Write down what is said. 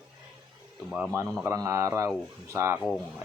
Tumama nung nakarang araw, yung sakong.